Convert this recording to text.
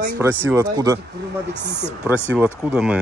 Спросил, откуда мы.